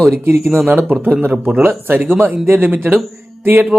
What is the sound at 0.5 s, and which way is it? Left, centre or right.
Speech, right.